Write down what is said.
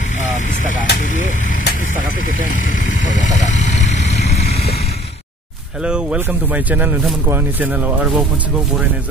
20 थाखा, ओमफ्राय बेयो 30 थाखा पेकेट, 50 थाखा। Hello, welcome to my channel. नोंथांमोनखौ आंनि चेनेलाव आरोबाव खनसेबाव बरायनाय।